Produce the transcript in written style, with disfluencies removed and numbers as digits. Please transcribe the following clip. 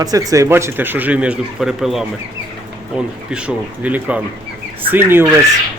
А це цей, бачите, що жив між перепелами. Он пішов, великан. Синій увесь.